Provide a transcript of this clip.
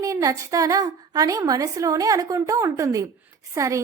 నేను నచ్చుతానా అని మనసులోనే అనుకుంటూ ఉంటుంది. సరే.